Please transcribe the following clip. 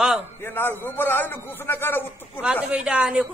నాకు సూపర్ రాదు, నువ్వు కూర్చున్న కాడ ఉత్తుకుంటా. బిడ్డ నీకు.